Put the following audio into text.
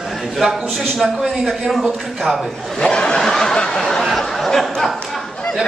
Tak už jsi nakojený, tak jenom odkrkávej. Jo?